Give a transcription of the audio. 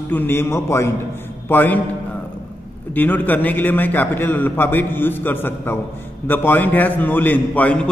To name a point. Point denote करने के लिए मैं capital alphabet use कर सकता हूँ। The point has no length. Point को।